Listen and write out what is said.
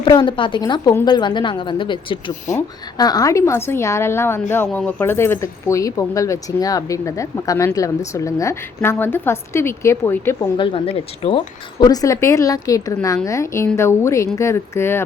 அப்புறம் வந்து பார்த்திங்கன்னா பொங்கல் வந்து நாங்கள் வந்து வச்சிட்ருக்கோம். ஆடி மாதம் யாரெல்லாம் வந்து அவங்கவுங்க குலதெய்வத்துக்கு போய் பொங்கல் வச்சிங்க அப்படின்றத கமெண்ட்டில் வந்து சொல்லுங்கள். நாங்கள் வந்து ஃபஸ்ட்டு வீக்கே போயிட்டு பொங்கல் வந்து வச்சுட்டோம். ஒரு சில பேர்லாம் கேட்டிருந்தாங்க, இந்த ஊர் எங்கே இருக்குது?